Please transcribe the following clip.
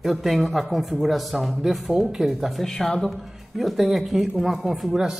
Eu tenho a configuração default, que ele está fechado, e eu tenho aqui uma configuração.